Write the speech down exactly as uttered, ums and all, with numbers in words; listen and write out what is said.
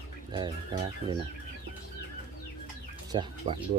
Đây các bác nhìn này. Chà, bản đuôi.